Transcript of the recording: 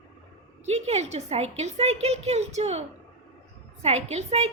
কি খেলছো? Cycle cycle খেলছো? Cycle cycle.